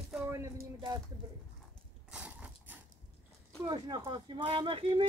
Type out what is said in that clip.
تو نبینیم دست بری. باش نخواستی ما همه خیمه.